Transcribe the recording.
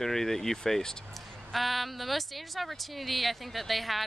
That you faced? The most dangerous opportunity I think that they had